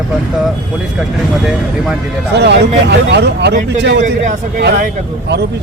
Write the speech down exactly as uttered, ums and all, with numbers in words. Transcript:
पर्यंत police कस्टडीमध्ये remand दिलेला आहे. सर, आरोपी आरो- आरोपीच्या वतीने असं काही आहे का तो? आरोपी.